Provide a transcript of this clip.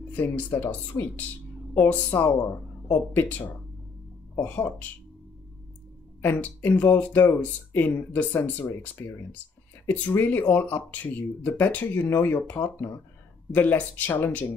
Things that are sweet or sour or bitter or hot, and involve those in the sensory experience. It's really all up to you. The better you know your partner, the less challenging.